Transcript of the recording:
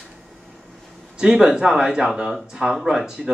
基本上来讲呢，常软性的。